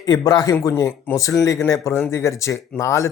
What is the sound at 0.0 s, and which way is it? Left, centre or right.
Speech, left.